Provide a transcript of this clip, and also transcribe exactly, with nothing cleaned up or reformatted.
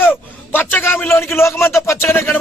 పచ్చగామిలోనికి లోకమంతా పచ్చగానే కనబ.